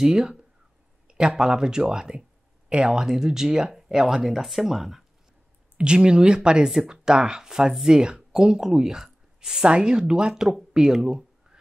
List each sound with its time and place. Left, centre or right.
0.0 s speech: centre
5.8 s speech: right